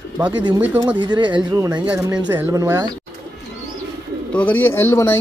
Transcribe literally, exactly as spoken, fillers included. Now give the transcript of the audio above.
बाकी उम्मीद करूँगा धीरे धीरे एल जरूर बनाएंगे। आज हमने इनसे एल बनवाया है, तो अगर ये एल बनाएंगे।